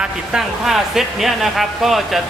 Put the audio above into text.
ติดตั้งผ้าเซตเนี้ยนะครับ ก็จะ